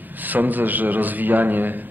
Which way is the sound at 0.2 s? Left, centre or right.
Right.